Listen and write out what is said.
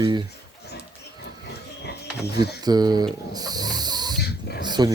Від